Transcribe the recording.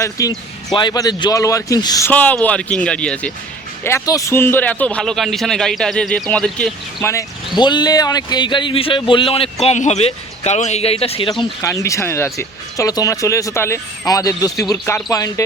Working, ওয়াইপারের জল working, সব working গাড়ি আছে। এত সুন্দর, এত ভালো কন্ডিশনের গাড়িটা আছে যে তোমাদেরকে মানে বললে অনেক, এই গাড়ির বিষয়ে বললে অনেক কম হবে, কারণ এই গাড়িটা সেরকম কন্ডিশনের আছে। চলো তোমরা চলে এসো তাহলে আমাদের দোস্তিপুর কার পয়েন্টে।